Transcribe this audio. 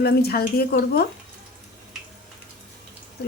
আমি ঝাল দিয়ে করব। তো।